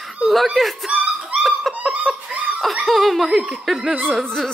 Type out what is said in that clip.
Look at that. Oh my goodness, that's just